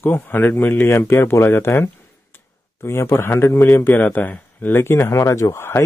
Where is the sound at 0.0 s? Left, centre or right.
Left.